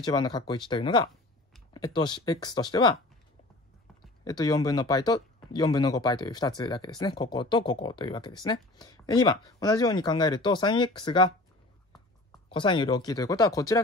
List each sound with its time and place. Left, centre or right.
0.0 s speech: centre
4.2 s speech: centre
12.4 s speech: centre